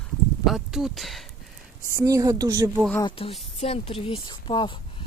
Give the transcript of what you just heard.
А тут сніга дуже багато. Ось центр весь впав.